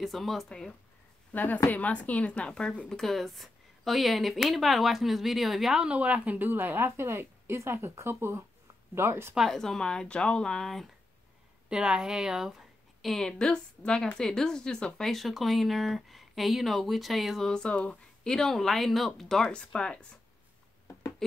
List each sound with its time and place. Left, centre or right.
0.0 s a woman's voice: centre
1.3 s speech: left
2.9 s speech: centre
5.9 s a woman's voice: right
9.5 s a woman's voice: centre
11.7 s a woman's voice: centre
13.1 s a woman's voice: centre
15.0 s speech: centre
17.4 s a woman's voice: centre
19.4 s a woman's voice: centre